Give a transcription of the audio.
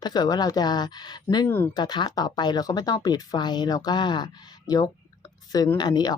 ถ้าเกิดว่าเราจะนึ่งกระทะต่อไปเราก็ไม่ต้องปิดไฟเราก็ ยก ซึ้งอันนี้ออก